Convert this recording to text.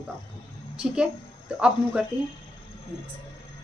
आपको, ठीक है। तो अब मूव करते हैं नेक्स्ट।